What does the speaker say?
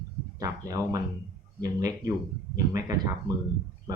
จับแล้วมันยังเล็กอยู่ยังไม่กระชับมือแบบ